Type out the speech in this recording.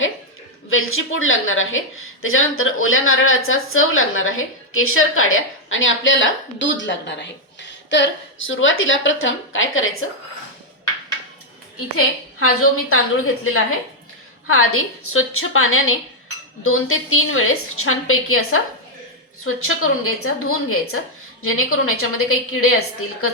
वेलची पूड लागणार आहे, त्याच्यानंतर ओल्या नारळाचा चव लागणार आहे, केशर काड्या आणि आपल्याला दूध लागणार आहे. तर सुरुवातीला प्रथम काय करायचं, इथे हा जो मी तांदूळ घेतलेला आहे हा आधी स्वच्छ पाण्याने 2 ते 3 वेळेस छानपैकी असा स्वच्छ करून घ्यायचा, धुवून घ्यायचा, जेणेकरून याच्यामध्ये काही किडे असतील.